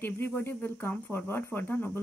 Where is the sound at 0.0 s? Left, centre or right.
Left.